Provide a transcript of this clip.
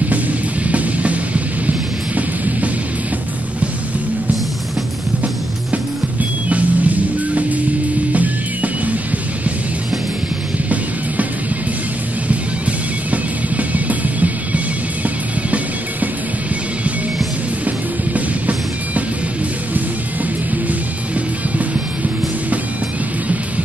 (no speech)